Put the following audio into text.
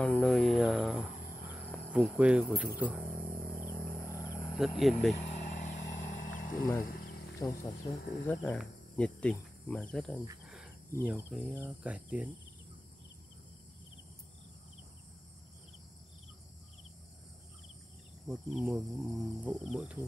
Nơi vùng quê của chúng tôi rất yên bình, nhưng mà trong sản xuất cũng rất là nhiệt tình mà rất là nhiều cái cải tiến. Một mùa vụ bội thu.